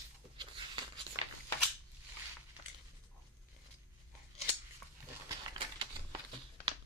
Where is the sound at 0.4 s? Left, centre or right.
Right.